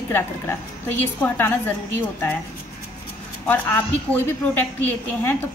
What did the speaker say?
किरकरा किरकरा, तो ये इसको हटाना ज़रूरी होता है। और आप भी कोई भी प्रोडक्ट लेते हैं तो।